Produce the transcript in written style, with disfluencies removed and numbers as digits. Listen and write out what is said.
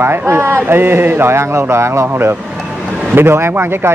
Ê, đòi ăn luôn, đòi ăn luôn, không được. Bình thường em có ăn trái cây.